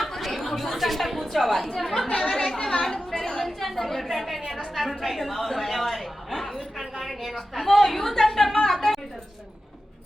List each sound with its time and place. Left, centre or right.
0.0 s chatter: centre
2.0 s speech: left
2.3 s chatter: centre
2.9 s a sound: centre
4.7 s a woman's voice: centre
8.7 s a sound: centre